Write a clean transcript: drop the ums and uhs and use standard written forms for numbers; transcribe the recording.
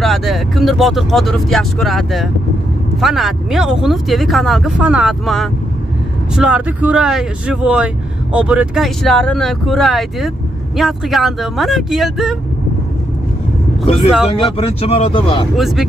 Ko'radi, kimdir Botir Qodirovni yaxshi ko'radi. Fanat. Men Oxunov TV kanaliga fanatman. Shularni ko'ray, живой, olib borayotgan ishlarini ko'ray deb niyat qilgandim. Mana keldim. O'zbekistonga birinchi marotaba. O'zbek.